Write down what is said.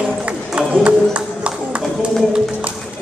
Abu, Akubu.